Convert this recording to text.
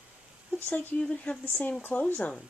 Looks like you even have the same clothes on.